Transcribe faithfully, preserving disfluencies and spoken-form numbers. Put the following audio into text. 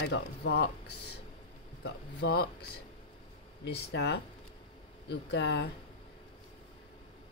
I got Vox, got Vox, Mista, Luca.